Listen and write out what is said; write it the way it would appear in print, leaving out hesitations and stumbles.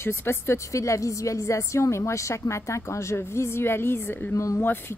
Je ne sais pas si toi tu fais de la visualisation, mais moi chaque matin quand je visualise mon moi futur,